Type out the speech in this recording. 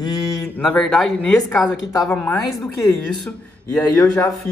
E, na verdade, nesse caso aqui tava mais do que isso. E aí eu já fiz.